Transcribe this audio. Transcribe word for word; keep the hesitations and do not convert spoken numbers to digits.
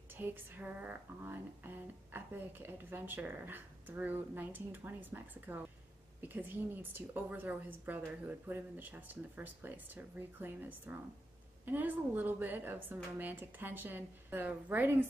Takes her on an epic adventure through nineteen twenties Mexico because he needs to overthrow his brother who had put him in the chest in the first place to reclaim his throne. And it is a little bit of some romantic tension. The writing